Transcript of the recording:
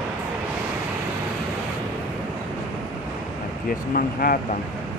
Aquí es Manhattan.